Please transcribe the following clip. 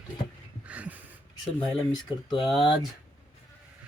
Kisan भाईला miss करतो आज.